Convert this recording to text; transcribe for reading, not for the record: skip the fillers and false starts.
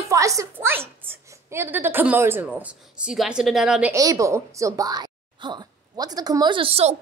Fast flight. The commercials. See you guys in the able. So bye. Huh? What's the commercial so